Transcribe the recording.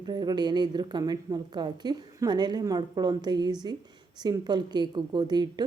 ಅಭಿಪ್ರಾಯಗಳು ಏನೇ ಇದ್ದರೂ ಕಮೆಂಟ್ ಮೂಲಕ ಹಾಕಿ. ಮನೆಯಲ್ಲೇ ಮಾಡ್ಕೊಳ್ಳೋವಂಥ easy simple cake, ಗೋಧಿ ಹಿಟ್ಟು.